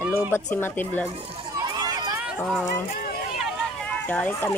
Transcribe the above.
Nalubat si Mati Vlog. Oh. Yari kami.